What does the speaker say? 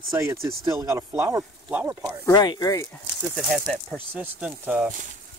Say it's still got a flower part. Right, right. Since it has that persistent.